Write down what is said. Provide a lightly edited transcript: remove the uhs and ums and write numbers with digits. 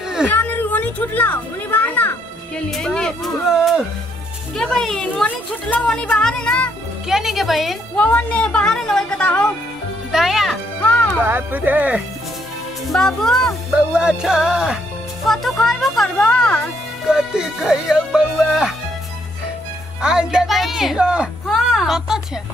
यानी ओनी छुटला ओनी बाहर ना। के लिए ने? बाबू। के बहिन ओनी छुटला ओनी बाहर है ना। के नहीं के बहिन? वो ओने बाहर है ना ओइ कता हो। दया। हां। बाप रे। बाबू। बउआ छा। कथु खइबो करबो? कथी खइयो बउआ? आइंदा नहीं छियो। हां। कत छे?